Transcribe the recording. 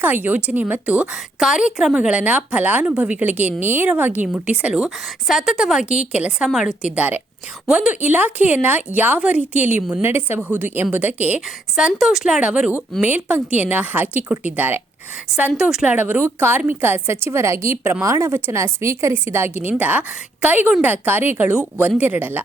ಯೋಜನೆ ಮತ್ತು ಕಾರ್ಯಕ್ರಮಗಳನ್ನು ಫಲಾನುಭವಿಗಳಿಗೆ ನೇರವಾಗಿ ಮುಟ್ಟಿಸಲು ಸತತವಾಗಿ ಕೆಲಸ ಮಾಡುತ್ತಿದ್ದಾರೆ. ಒಂದು ಇಲಾಖೆಯನ್ನ ಯಾವ ರೀತಿಯಲ್ಲಿ ಮುನ್ನಡೆಸಬಹುದು ಎಂಬುದಕ್ಕೆ ಸಂತೋಷ್ ಲಾಡ್ ಅವರು ಮೇಲ್ಪಂಕ್ತಿಯನ್ನ ಹಾಕಿಕೊಟ್ಟಿದ್ದಾರೆ. ಸಂತೋಷ್ ಲಾಡ್ ಅವರು ಕಾರ್ಮಿಕ ಸಚಿವರಾಗಿ ಪ್ರಮಾಣ ವಚನ ಸ್ವೀಕರಿಸಿದಾಗಿನಿಂದ ಕೈಗೊಂಡ ಕಾರ್ಯಗಳು ಒಂದೆರಡಲ್ಲ.